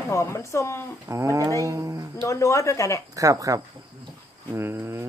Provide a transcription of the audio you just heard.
หอมมันส้ม อ๋อ มันจะได้นัวๆ ด้วยกั๋นเนี่ย ครับ ครับ